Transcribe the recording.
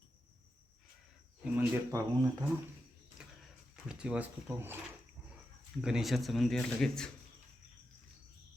हे मंदिर पाहून आता पुढची वास्तू पाहू. गणेशाचं मंदिर लगेच.